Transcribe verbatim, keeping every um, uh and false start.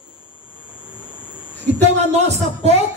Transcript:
Então a nossa pouca